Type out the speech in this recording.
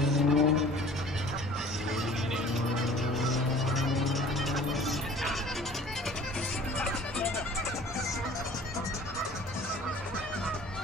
(no speech)